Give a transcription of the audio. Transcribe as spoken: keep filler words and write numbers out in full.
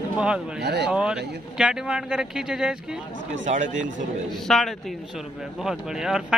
बहुत बढ़िया। और क्या डिमांड कर रखी है चाचा इसकी? इसके साढ़े तीन सौ रुपये। साढ़े तीन सौ रुपये, बहुत बढ़िया। और।